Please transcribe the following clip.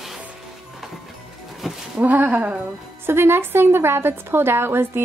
Whoa. So the next thing the rabbits pulled out was the